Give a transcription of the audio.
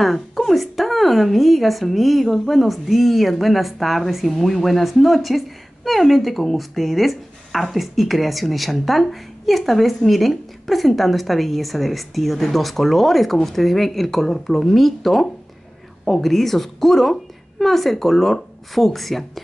¿Cómo están, amigas, amigos? Buenos días, buenas tardes y muy buenas noches. Nuevamente con ustedes, Artes y Creaciones Shantal. Y esta vez, miren, presentando esta belleza de vestido de dos colores. Como ustedes ven, el color plomito o gris oscuro más el color fucsia.